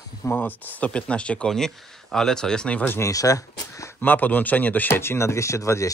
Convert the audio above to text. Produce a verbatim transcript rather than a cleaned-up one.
Ma sto piętnaście koni, ale co jest najważniejsze, ma podłączenie do sieci na dwieście dwadzieścia.